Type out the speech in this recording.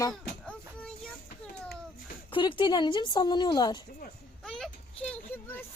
Kırık değil anneciğim, sallanıyorlar. Anne çünkü bu.